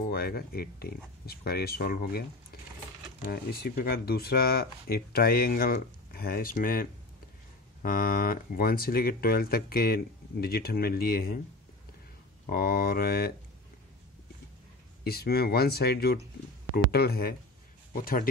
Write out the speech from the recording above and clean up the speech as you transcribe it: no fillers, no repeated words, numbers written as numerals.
वो आएगा 18। इस प्रकार ये सॉल्व हो गया। इसी प्रकार दूसरा एक ट्राइएंगल है, इसमें 1 से लेकर 12 तक के डिजिट हमने लिए हैं और इसमें वन साइड जो टोटल है वो 30।